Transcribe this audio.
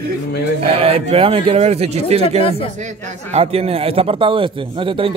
Espérame, quiero ver ese chistín que. Ah, tiene, está apartado este, no es de 30.